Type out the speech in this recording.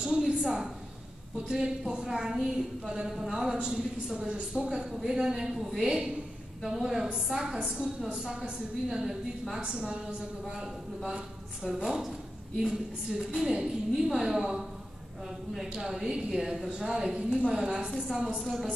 Računica potreb po hrani, pa da ne ponavljam številk, ki so bile že stokrat povedane, pove, da mora vsaka skupnost, vsaka sredina narediti maksimalno za globalno oskrbo in sredine, ki nimajo, bom rekla, regije, države, ki nimajo lastne samooskrbe.